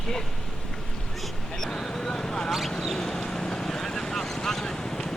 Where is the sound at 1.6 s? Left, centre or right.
Centre.